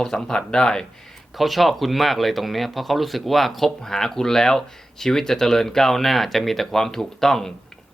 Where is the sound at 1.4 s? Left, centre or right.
Centre.